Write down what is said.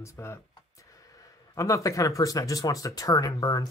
But I'm not the kind of person that just wants to turn and burn.